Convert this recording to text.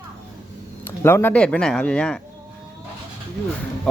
แล้วณเดชน์ไปไหนครับยาย่า